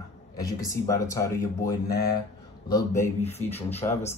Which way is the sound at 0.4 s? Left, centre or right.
Centre.